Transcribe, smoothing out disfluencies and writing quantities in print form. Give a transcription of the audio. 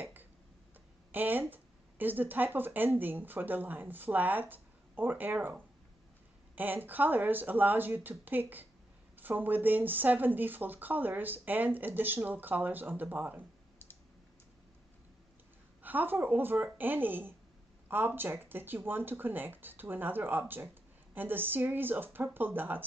And is the type of ending for the line, flat or arrow. And colors allows you to pick from within 7 default colors and additional colors on the bottom. Hover over any object that you want to connect to another object, and a series of purple dots.